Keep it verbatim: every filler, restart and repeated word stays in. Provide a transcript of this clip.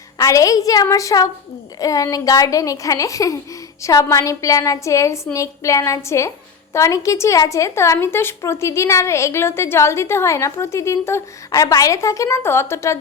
আর এই যে আমার সব গার্ডেন, এখানে সব মানি প্ল্যান্ট আছে, স্নেক প্ল্যান্ট আছে, তো অনেক কিছুই আছে। তো আমি তো প্রতিদিন আর এগুলোতে জল দিতে হয় না প্রতিদিন, তো আর বাইরে থাকে না তো অতটা।